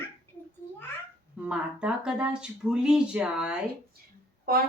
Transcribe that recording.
માતા કદાચ ભૂલી જાય. પણ.